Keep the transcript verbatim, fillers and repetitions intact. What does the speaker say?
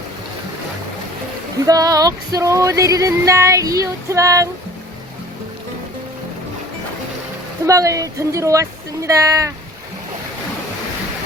비가 억수로 내리는 날 이호 투망 투망을 던지러 왔습니다.